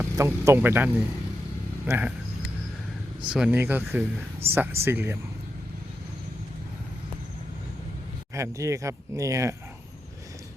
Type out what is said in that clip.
ต้องตรงไปด้านนี้ นะฮะ ส่วนนี้ก็คือสระสี่เหลี่ยม แผนที่ครับนี่ฮะ